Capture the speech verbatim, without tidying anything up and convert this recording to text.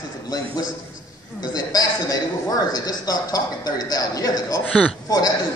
Of linguistics, because they're fascinated with words. They just stopped talking thirty thousand years ago. Before that, they